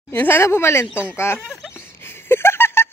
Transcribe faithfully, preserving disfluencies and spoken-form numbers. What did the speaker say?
Yan, sana bumalentong ka.